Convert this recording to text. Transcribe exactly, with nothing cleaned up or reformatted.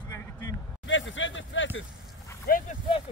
Team. Spaces, where's the spaces? Where's the spaces?